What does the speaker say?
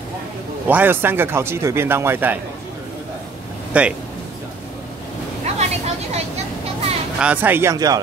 我还有3个烤鸡腿便当外带。对。老板，你烤鸡腿要菜？啊，菜一样就好了。